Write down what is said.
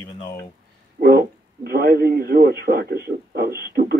Even though Well, driving through a truck is about as stupid.